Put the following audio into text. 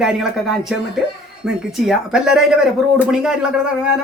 കാര്യങ്ങളൊക്കെ കാണിച്ചു തന്നിട്ട് നിങ്ങൾക്ക് ചെയ്യാം. അപ്പോൾ എല്ലാവരും അതിലെ വരെ ഇപ്പോൾ റോഡ് പണിയും കാര്യങ്ങളൊക്കെ നടക്കുന്ന.